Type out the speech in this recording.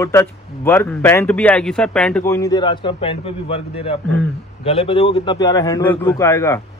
Touch work pant भी आएगी sir, pant कोई नहीं दे रहा आजकल, पैंट पे भी वर्क दे रहे हैं आपको। गले पे देखो कितना प्यारा hand work look आएगा।